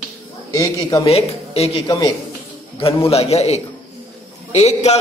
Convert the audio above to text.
1 एकम 1, 1 एकम 1, घनमूल आ गया 1। 1 का।